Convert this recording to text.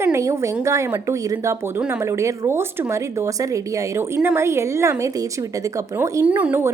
எண்ணெயும் வெங்காயம் மட்டும் இருந்தால் போதும், நம்மளுடைய ரோஸ்ட் மாதிரி தோசை ரெடி ஆயிரும். இந்த மாதிரி எல்லாமே தேய்ச்சி விட்டதுக்கப்புறம் இன்னொன்று ஒரு